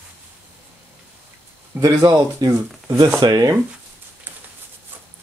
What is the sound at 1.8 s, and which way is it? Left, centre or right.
Speech, right.